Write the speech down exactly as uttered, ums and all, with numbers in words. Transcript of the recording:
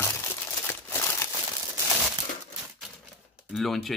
Lonchería.